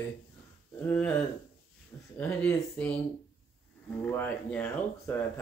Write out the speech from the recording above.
I just think right now, so.